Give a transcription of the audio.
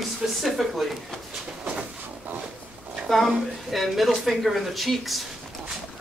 Specifically, thumb and middle finger in the cheeks.